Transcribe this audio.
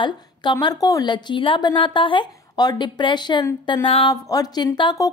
कमर को लचीला बनाता है और डिप्रेशन, तनाव और चिंता को।